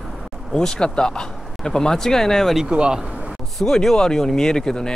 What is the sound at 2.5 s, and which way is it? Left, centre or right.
Speech, centre.